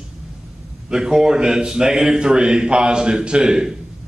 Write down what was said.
the coordinates -3, positive 2.